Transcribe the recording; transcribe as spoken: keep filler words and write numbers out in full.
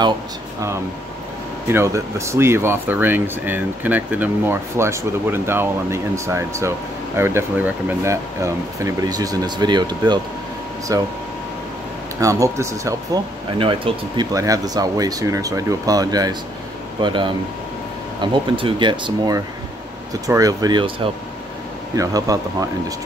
Out, um, you know, the, the sleeve off the rings and connected them more flush with a wooden dowel on the inside. So I would definitely recommend that um, if anybody's using this video to build. So um, hope this is helpful. I know I told some people I'd have this out way sooner, so I do apologize. But um, I'm hoping to get some more tutorial videos to help, you know, help out the haunt industry.